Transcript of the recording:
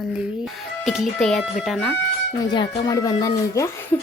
ಬಂದೀವಿ. ಟಿಕ್ಲಿ ತೆಗಿಯತ್ ಬಿಟ್ಟಾನ. ಜಳಕ ಮಾಡಿ ಬಂದಾನ ಈಗ.